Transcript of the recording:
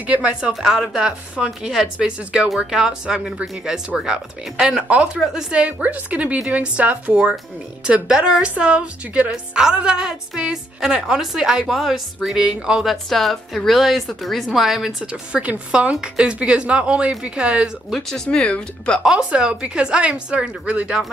To get myself out of that funky headspace is go work out, so I'm gonna bring you guys to work out with me. And all throughout this day, we're just gonna be doing stuff for me to better ourselves, to get us out of that headspace. And I honestly, while I was reading all that stuff, I realized that the reason why I'm in such a freaking funk is because not only because Luke just moved, but also because I am starting to really doubt